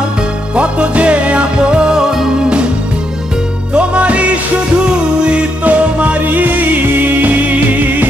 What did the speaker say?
কত যে আপন, তোমারই শুধুই তোমারই।